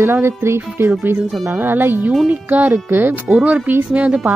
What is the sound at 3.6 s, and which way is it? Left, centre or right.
Speech, right.